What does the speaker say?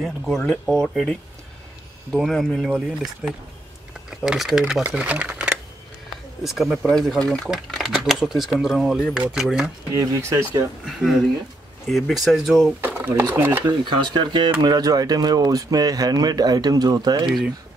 Gold और AD दोनों मिलने वाली है डिस्प्ले। और इसका एक बात करते हैं, इसका मैं प्राइस दिखा दूँ आपको, 230 के अंदर होने वाली है, बहुत ही बढ़िया। ये बिग साइज का इयरिंग है, ये बिग साइज जो, और इसमें खास करके मेरा जो आइटम है वो उसमें हैंडमेड आइटम जो होता है। जी जी।